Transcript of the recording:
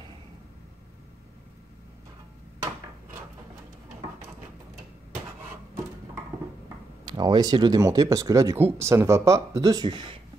Alors on va essayer de le démonter parce que là, du coup, ça ne va pas dessus.